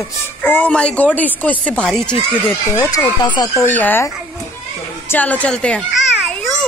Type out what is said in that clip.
Oh my God, इसको इससे भारी चीज क्यों देते हो, छोटा सा तो ही है। चलो चलते हैं।